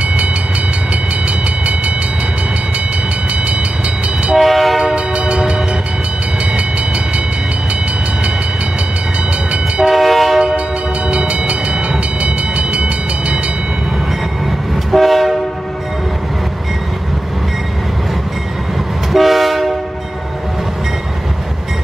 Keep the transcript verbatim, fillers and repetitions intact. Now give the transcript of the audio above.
(no speech)